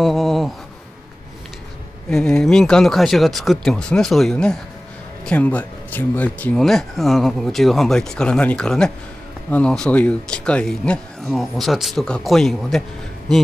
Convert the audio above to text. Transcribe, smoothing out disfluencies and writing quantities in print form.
民間の会社が作ってますね、そういうね、券売機のね、自動販売機から何からね、そういう機械ね、お札とかコインをね、認